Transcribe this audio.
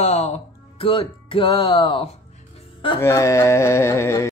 Good girl. Hooray.